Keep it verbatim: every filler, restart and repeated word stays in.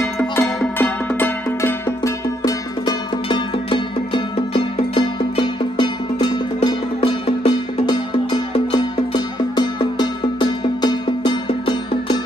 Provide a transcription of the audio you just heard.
(no speech)